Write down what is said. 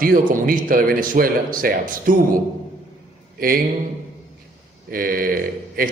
Comunista de Venezuela se abstuvo en